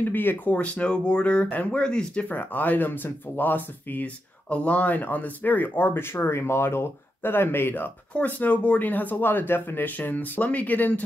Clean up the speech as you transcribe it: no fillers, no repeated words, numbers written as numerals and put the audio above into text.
To be a core snowboarder and where these different items and philosophies align on this very arbitrary model that I made up. Core snowboarding has a lot of definitions. Let me get into